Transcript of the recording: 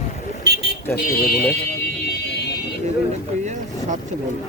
আজকে বেগুনের? বেগুনটা 700 বল।